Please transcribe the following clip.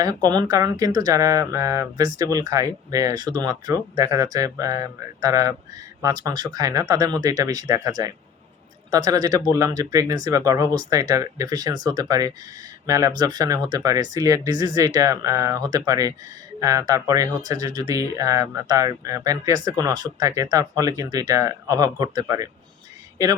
যাই হোক, কমন কারণ কিন্তু যারা ভেজিটেবল খায় শুধুমাত্র, দেখা যাচ্ছে তারা মাছ মাংস খায় না, তাদের মধ্যে এটা বেশি দেখা যায়। তাছাড়া যেটা বললাম যে প্রেগনেন্সি বা গর্ভাবস্থায় এটার ডেফিসিয়েন্সি হতে পারে, ম্যাল অ্যাবজর্পশনে হতে পারে, সিলিয়াক ডিজিজে এটা হতে পারে। তারপরে হচ্ছে যে যদি তার প্যানক্রিয়াসে কোনো অসুখ থাকে, তার ফলে কিন্তু এটা অভাব ঘটতে পারে। এরকম।